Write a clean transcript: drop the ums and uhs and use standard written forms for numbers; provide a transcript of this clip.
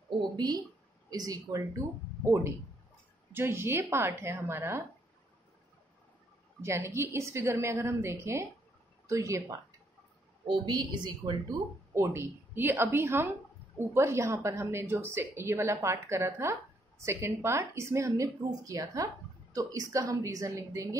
OB is equal to OD। जो ये part है हमारा, यानी कि इस फिगर में अगर हम देखें तो ये part OB is equal to OD, ये अभी हम ऊपर यहाँ पर हमने जो ये वाला पार्ट करा था, सेकेंड पार्ट, इसमें हमने प्रूव किया था, तो इसका हम रीज़न लिख देंगे।